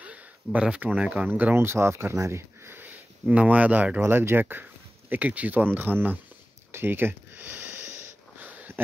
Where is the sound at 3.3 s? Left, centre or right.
Right.